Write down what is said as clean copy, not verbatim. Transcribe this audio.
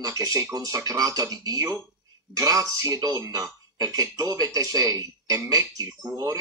Che sei consacrata di Dio, grazie donna, perché dove te sei e metti il cuore.